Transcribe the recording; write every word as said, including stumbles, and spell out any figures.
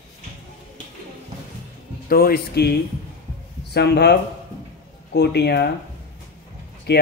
तो इसकी संभव कोटियाँ।